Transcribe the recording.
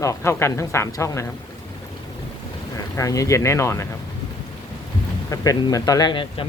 ออกเท่ากันทั้ง3ช่องนะครับ ทางนี้เย็นแน่นอนนะครับ ถ้าเป็นเหมือนตอนแรกเนี่ยจะ